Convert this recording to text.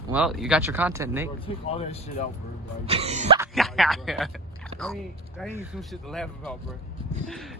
Well, you got your content, Nick. Bro, take all that shit out, bro. Like, that ain't some shit to laugh about, bro.